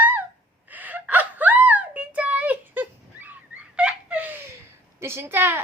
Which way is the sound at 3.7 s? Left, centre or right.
Centre.